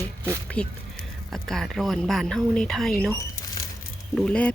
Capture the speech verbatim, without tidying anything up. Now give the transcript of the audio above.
ปลูกพริก อากาศร้อนบ้านเฮาในไทยเนาะ ดูแล